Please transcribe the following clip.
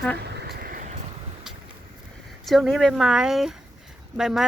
ช่วงนี้ใบไม้